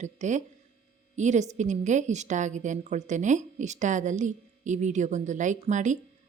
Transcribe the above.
ಇರುತ್ತೆ. ಈ ರೆಸಿಪಿ ನಿಮಗೆ ಇಷ್ಟ ಆಗಿದೆ ಅಂದ್ಕೊಳ್ತೇನೆ. ಇಷ್ಟ ಆದಲ್ಲಿ ಈ ವಿಡಿಯೋಗೊಂದು ಲೈಕ್ ಮಾಡಿ.